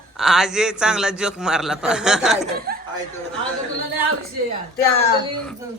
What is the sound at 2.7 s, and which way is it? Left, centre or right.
Chuckle, right.